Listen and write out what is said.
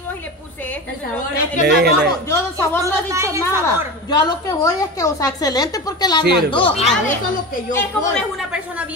Y le puse esto, el sabor. Es que no, yo del sabor no he dicho nada. Yo a lo que voy es que, o sea, excelente porque la agrandó. A eso es lo que yo voy. Es como ves una persona bien.